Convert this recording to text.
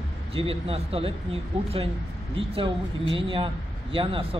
19-letni uczeń liceum imienia Jana.